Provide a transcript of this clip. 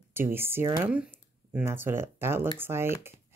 Dewy Serum, and that's what that looks like.